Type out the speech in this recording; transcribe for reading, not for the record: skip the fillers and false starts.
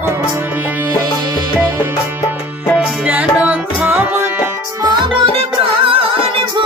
যেন খবর পবন প্রাণ।